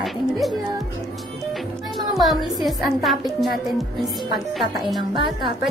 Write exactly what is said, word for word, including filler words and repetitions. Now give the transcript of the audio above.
Ating video. Ay mga mommy, since ang topic natin is pagtatae ng bata, pwede